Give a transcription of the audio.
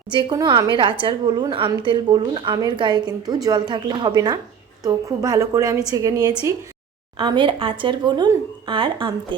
যে কোনো আমের আচার বলুন, আমতেল বলুন, আমের গায়ে কিন্তু জল থাকলে হবে না। তো খুব ভালো করে আমি ছেঁকে নিয়েছি। আমের আচার বলুন আর আমতেল।